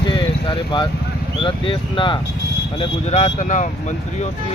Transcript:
છે ત્યારે ભારત દેશના અને ગુજરાતના મંત્રીઓ શ્રી.